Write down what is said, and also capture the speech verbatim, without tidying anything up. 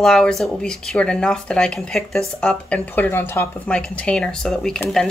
Hours it will be cured enough that I can pick this up and put it on top of my container so that we can bend.